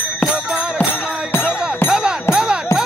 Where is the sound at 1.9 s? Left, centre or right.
Centre.